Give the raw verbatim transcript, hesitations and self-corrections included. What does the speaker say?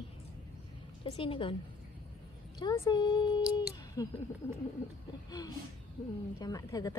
ចូលស៊ីណាកូនចូលស៊ីចាំម៉ាក់ធ្វើក។